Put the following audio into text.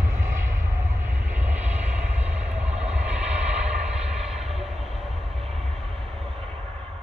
(no speech)